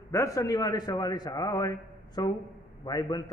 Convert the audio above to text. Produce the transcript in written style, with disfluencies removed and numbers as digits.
દર શનિવારે સવારે શાળા હોય, સૌ ભાઈબંધ.